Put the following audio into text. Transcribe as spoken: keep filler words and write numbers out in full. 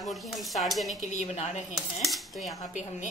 मुरही हम चार जने के लिए बना रहे हैं, तो यहाँ पे हमने।